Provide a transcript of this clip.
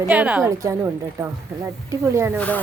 എല്ലാവർക്കും കളിക്കാനും ഉണ്ട് കേട്ടോ. നല്ല അടിപൊളിയാണ് ഇവിടെ.